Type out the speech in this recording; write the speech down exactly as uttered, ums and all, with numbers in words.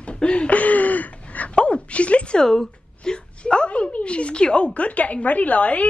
Oh, she's little. She's oh, tiny. She's cute. Oh, good getting ready light.